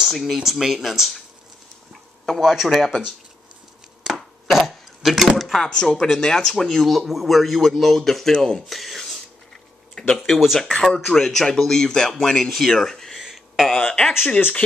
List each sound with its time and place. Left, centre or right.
0.1 s speech: centre
1.9 s a sound: centre
2.5 s speech: centre
4.0 s chopping: centre
5.4 s speech: centre
5.7 s speech: centre
5.9 s a man's voice: centre
10.1 s speech: centre
10.8 s speech: centre
13.2 s a sound: centre
13.7 s speech: centre